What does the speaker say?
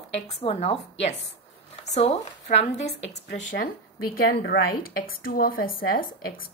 x1 of S. So from this expression we can write x2 of S as x2